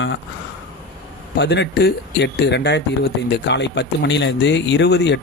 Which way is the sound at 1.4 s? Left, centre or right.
Left.